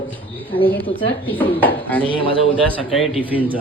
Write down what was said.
आणि हे तुझं टिफिन. आणि हे माझं उद्या सकाळी टिफिनचं.